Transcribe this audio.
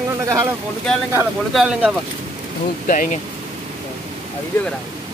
ඔන්න ගහලා පොළු කෑල්ලෙන් ගහලා පොළු කෑල්ලෙන් ගහපන්. හුක්ත අයින්. ආ වීඩියෝ කරා.